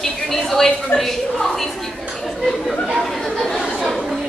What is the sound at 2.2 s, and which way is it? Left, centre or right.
Chatter, centre.